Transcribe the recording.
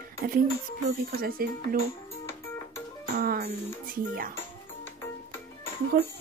I think it's blue because I said blue. And yeah.